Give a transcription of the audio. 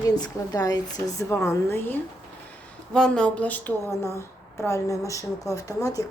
Він складається з ванної. Ванна облаштована пральною машинкою автомат, яка